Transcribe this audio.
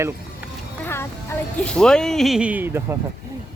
ลูก หาอะไรกิน เฮ้ย